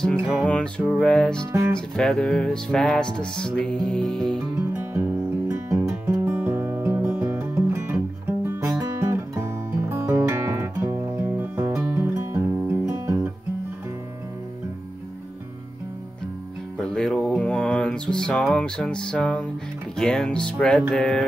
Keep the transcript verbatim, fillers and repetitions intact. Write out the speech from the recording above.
And thorns to rest, sit feathers fast asleep. Where little ones with songs unsung begin to spread their